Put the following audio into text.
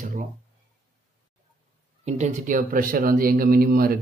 சொல்லலாம். Intensity of pressure வந்து எங்கே மினிமம் இருக்குது?